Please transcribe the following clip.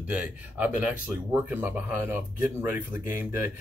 Day. I've been actually working my behind off, getting ready for the game day.